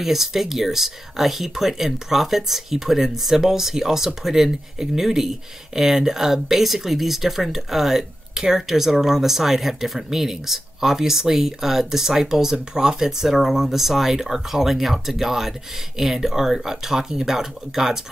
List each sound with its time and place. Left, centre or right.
0.0 s speech: centre